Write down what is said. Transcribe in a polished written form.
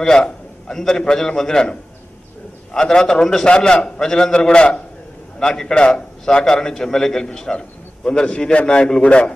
అందరి ప్రజలు పొందినాను. ఆ తర్వాత 2 సార్లు ప్రజలందరూ కూడా నాకు ఇక్కడ సహకారాన్ని ఎమ్మెల్యే గెలిపించినారు. కొందరు సీనియర్ నాయకులు కూడా.